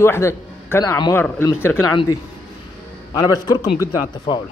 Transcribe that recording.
واحدة كان اعمار المشتركين عندي. أنا بشكركم جدا على التفاعل.